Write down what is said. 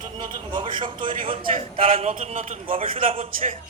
নতুন নতুন গবেষক তৈরি হচ্ছে, তারা নতুন নতুন গবেষণা করছে।